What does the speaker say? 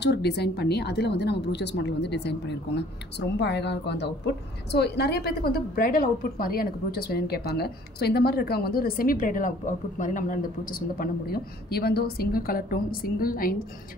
ஒரு டிசைன் பண்ணி அதில் வந்து நம்ம ப்ரூச்சஸ் மாடல் வந்து டிசைன் பண்ணியிருக்கோங்க. ஸோ ரொம்ப அழகாக இருக்கும் அந்த அவுட்புட். ஸோ நிறைய பேருக்கு வந்து பிரைடல் அவுட்புட் மாதிரி எனக்கு ப்ரூச்சஸ் வேணும்னு கேட்பாங்க. ஸோ இந்த மாதிரி இருக்கவங்க வந்து ஒரு semi bridal output மாதிரி நம்மளால் இந்த ப்ரூச்சஸ் வந்து பண்ண முடியும். Even though single colour tone, single line.